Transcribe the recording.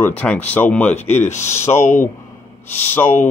Tank so much. It is so, so